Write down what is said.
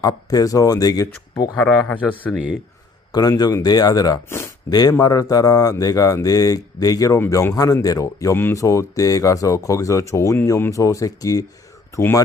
앞에서 내게 축복하라 하셨으니 그런즉 내 아들아, 내 말을 따라 내가 네게로 명하는 대로 염소 떼에 가서 거기서 좋은 염소 새끼 두 마리.